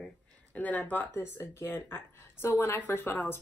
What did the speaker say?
And then I bought this again. So when I first bought it, I was